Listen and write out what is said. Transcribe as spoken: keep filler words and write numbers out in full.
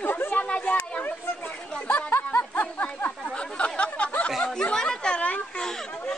Gantian aja yang kecil nanti gantian yang kecil naik ke atas pohon. Gimana caranya?